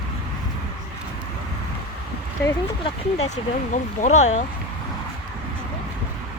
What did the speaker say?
되게 생각보다 큰데 지금 너무 멀어요.